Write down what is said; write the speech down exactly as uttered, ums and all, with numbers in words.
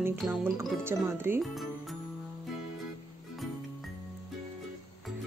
பண்ணிக்கலாம் உங்களுக்கு பிடிச்ச மாதிரி.